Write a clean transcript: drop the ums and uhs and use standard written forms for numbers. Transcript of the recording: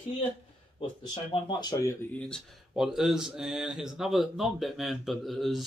Here with the shame one. I might show you at the end what it is. And here's another non-Batman, but it is.